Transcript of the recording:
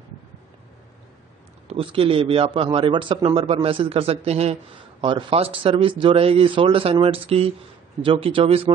तो उसके लिए भी आप हमारे व्हाट्सएप नंबर पर मैसेज कर सकते हैं। और फास्ट सर्विस जो रहेगी सोल्ड असाइनमेंट्स की, जो कि 24